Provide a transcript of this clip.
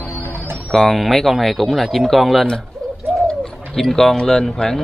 Còn mấy con này cũng là chim con lên nè. Chim con lên khoảng.